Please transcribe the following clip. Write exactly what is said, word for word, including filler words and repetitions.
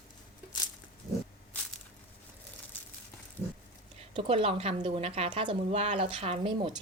ทุกคนลองทำดูนะคะ ถ้าสมมุติว่าเราทานไม่หมด